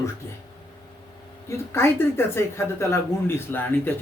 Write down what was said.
दृष्टी आहे की काहीतरी त्याचा एखादा त्याला गुण दिसला आणि त्याच्या.